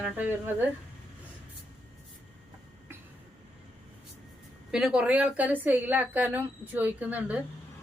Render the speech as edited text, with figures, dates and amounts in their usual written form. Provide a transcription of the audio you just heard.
കേട്ടോ വരുന്നത്. പിന്നെ കുറേ ആൾക്കാർ സെയിലാക്കാനും ചോദിക്കുന്നുണ്ട്.